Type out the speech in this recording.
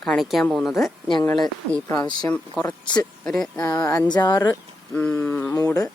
കാണിക്കാൻ പോകുന്നത്. ഞങ്ങൾ ഈ പ്രാവശ്യം കുറച്ച് ഒരു 5-6 മൂട്.